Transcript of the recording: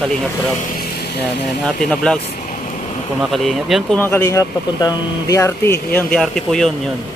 Kalingap Rab. Yan, ayan, Ate na Vlogs. Yan po mga Kalingap. Yan po mga Kalingap, papuntang DRT. Yun, DRT po yun.